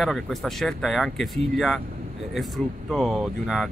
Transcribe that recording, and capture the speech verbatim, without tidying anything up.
Chiaro che questa scelta è anche figlia e frutto di una